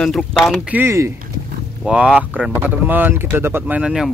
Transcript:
Truk tangki. Wah, keren banget teman-teman. Kita dapat mainan yang